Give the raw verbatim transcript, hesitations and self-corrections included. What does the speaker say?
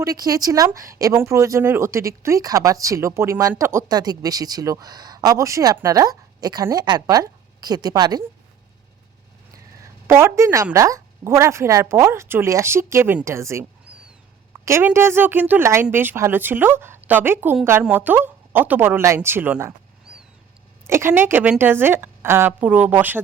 করে খেয়েছিলাম এবং প্রয়োজনের অতিরিক্তই খাবার ছিল, পরিমাণটা অত্যাধিক বেশি ছিল। অবশ্যই আপনারা এখানে একবার খেতে পারেন। পরদিন আমরা ঘোরাফেরার পর চলে আসি কেভেন্টার্সে। কেভেন্টার্সেও কিন্তু লাইন বেশ ভালো ছিল, তবে কুঙ্গার মতো অত বড় লাইন ছিল না। এখানে কেভেন্টার্সের পুরো বসা।